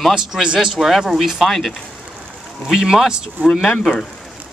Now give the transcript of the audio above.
Must resist wherever we find it. We must remember.